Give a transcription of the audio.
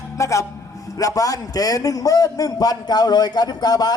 นะครับรับบ้านแก่11,999 บาท